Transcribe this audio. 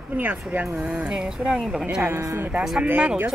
분이야 수량은. 네, 수량이 많지 않습니다. 35,000.